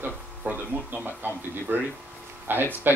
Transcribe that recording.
For the Multnomah County Library. I had spent